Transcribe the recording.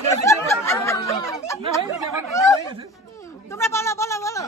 তোমরা বলো বলো বলো।